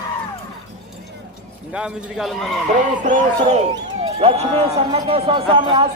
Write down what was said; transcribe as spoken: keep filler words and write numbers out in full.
ఇంకా missed call ఉందనుకుంటా. Shri Shri Shri Lakshmi Chennakesava స్వామి.